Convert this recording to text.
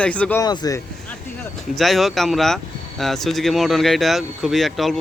কিছু কম আছে। যাই হোক, আমরা সুজুকি মনোটন গাড়িটা খুবই একটা অল্প।